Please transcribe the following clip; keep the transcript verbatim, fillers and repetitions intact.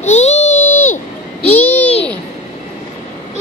E. E.